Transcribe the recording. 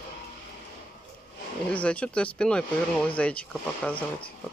Эльза, а что ты спиной повернулась зайчика показывать?